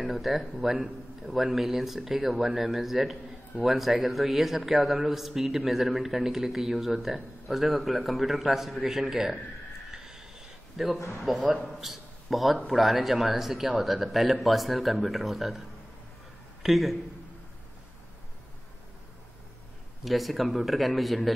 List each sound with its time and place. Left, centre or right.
0.0 s a man's voice: centre
9.8 s a sound: centre
10.8 s a man's voice: centre
16.6 s a man's voice: centre
20.1 s a man's voice: centre